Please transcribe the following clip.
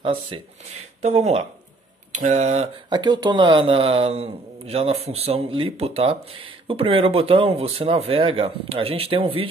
AC. Então vamos lá. Aqui eu estou já na função LiPo, tá? O primeiro botão você navega. A gente tem um vídeo.